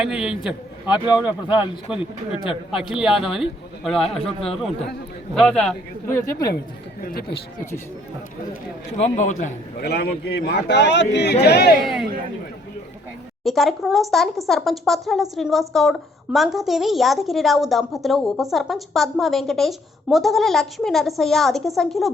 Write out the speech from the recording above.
ఆయనే చేయించాడు. ఆ పిల్లవాడు ప్రసాదాలు తీసుకొని వచ్చాడు. అఖిల్ యాదవ్ అని వాడు అశోక్ నగర్లో ఉంటారు. తర్వాత చెప్పేసి వచ్చేసి శుభం భవతు. ఈ కార్యక్రమంలో స్థానిక సర్పంచ్ పత్రాల శ్రీనివాస్ గౌడ్, మంగాదేవి యాదగిరిరావు దంపతులు, ఉప సర్పంచ్ పద్మ వెంకటేష్, ముదగల లక్ష్మీ నరసయ్య అధిక సంఖ్యలో.